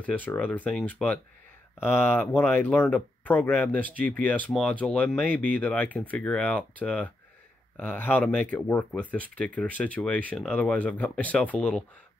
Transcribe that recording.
This or other things, but when I learn to program this GPS module, it may be that I can figure out how to make it work with this particular situation. Otherwise, I've got myself a little